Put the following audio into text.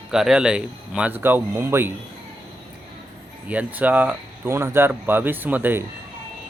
कार्यालय, माझगाव, मुंबई यांचा 2022मध्ये.